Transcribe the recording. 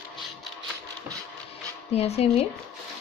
तो यहाँ से हम ये